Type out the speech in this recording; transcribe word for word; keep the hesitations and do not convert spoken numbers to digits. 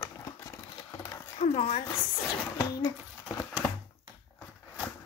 Come on, this is such a pain.